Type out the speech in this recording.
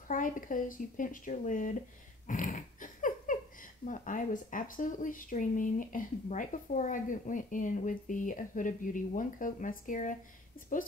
Cry because you pinched your lid. My eye was absolutely streaming, and right before I went in with the Huda Beauty One Coat Mascara, it's supposed